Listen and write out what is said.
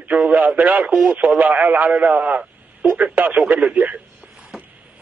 Joogaa dagaalku wuu socdaa, Ceel Calina intaasuu ka mid yahay.